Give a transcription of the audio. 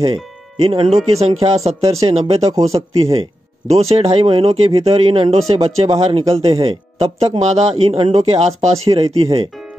है। इन अंडों की संख्या 70 से 90 तक हो सकती है। 2 से 2.5 महीनों के भीतर इन अंडों से बच्चे बाहर निकलते हैं। तब तक मादा इन अंडों के आसपास ही रहती है।